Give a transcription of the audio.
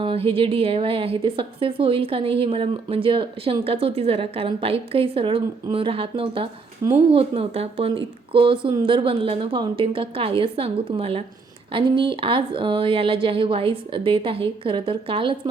हे जे DIY आहे ते सक्सेस होईल का नाही हे मला म्हणजे शंकाच होती जरा, कारण पाईप काही सरळ राहत नव्हता, मूव्ह होत नव्हता. पण इतकं सुंदर बनलं ना फाउंटेन का कायच सांगू तुम्हाला. आणि मी आज याला जे आहे वाईस देत आहे. खरं तर कालच.